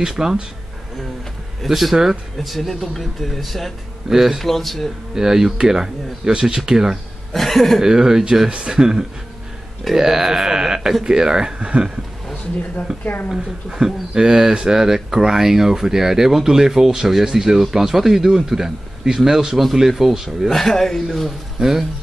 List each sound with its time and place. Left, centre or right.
0.0 s speech: centre
1.7 s speech: centre
4.1 s speech: centre
4.4 s speech: centre
5.1 s speech: centre
7.3 s speech: centre
7.8 s speech: centre
13.0 s speech: left
13.4 s speech: centre
20.4 s speech: centre
21.5 s speech: centre